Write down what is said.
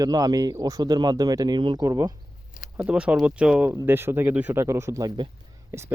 জন্য আমি ওষুধের মাধ্যমে এটা নির্মূল করব। হয়তোবা সর্বোচ্চ 150 থেকে 200 টাকার ওষুধ লাগবে। স্প্রে।